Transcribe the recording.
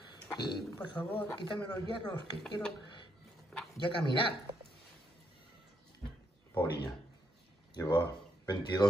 Sí, por favor, quítame los hierros, que quiero ya caminar. Pobriña. Lleva 22.